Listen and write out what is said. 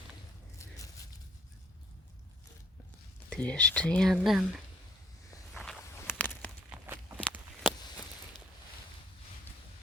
Tu jeszcze jeden.